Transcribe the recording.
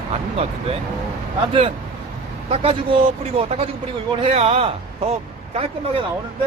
아닌 것 같은데. 아무튼 닦아주고 뿌리고 닦아주고 뿌리고 이걸 해야 더 깔끔하게 나오는데.